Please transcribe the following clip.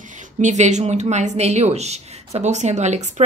Me vejo muito mais nele hoje. Essa bolsinha do AliExpress.